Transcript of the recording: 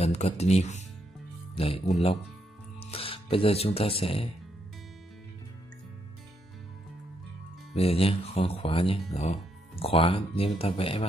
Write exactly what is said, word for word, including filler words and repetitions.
Ấn continue. Đấy, unlock. Bây giờ chúng ta sẽ bây giờ nhé, khóa, khóa nhé, đó, khóa. Nếu ta vẽ vào.